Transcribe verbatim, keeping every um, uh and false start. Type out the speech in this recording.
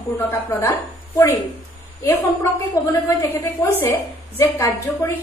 সম্পূৰ্ণতা প্ৰদান কৰিম। এই সম্পৰ্কে ক'বলৈ গৈ তেখেতে কৈছে যে কাৰ্যকৰী।